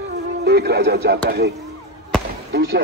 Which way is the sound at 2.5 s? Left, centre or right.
Right.